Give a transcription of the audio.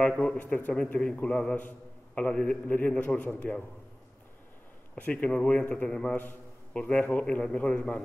Estrechamente vinculadas a la leyenda sobre Santiago. Así que no os voy a entretener más, os dejo en las mejores manos.